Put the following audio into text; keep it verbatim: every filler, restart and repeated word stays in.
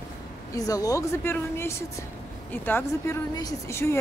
И залог за первый месяц, и так за первый месяц. Еще я